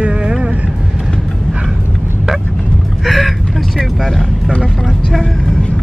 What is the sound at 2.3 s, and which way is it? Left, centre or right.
Vehicle, centre.